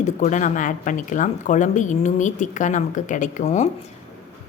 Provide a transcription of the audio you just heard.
இது கூட நம்ம ஆட் பண்ணிக்கலாம். குழம்பு இன்னுமே திக்காக நமக்கு கிடைக்கும்.